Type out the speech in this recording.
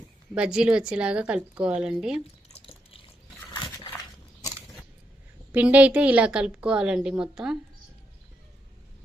బజ్జీలు వచ్చేలాగా కలుపుకోవాలండి. పిండి అయితే ఇలా కలుపుకోవాలండి మొత్తం.